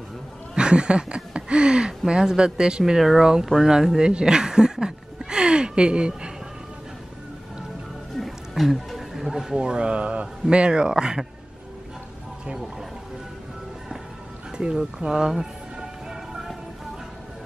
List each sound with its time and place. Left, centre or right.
0.6 s speech: centre
2.8 s speech: centre
8.2 s music: centre
9.6 s speech: centre
15.0 s music: centre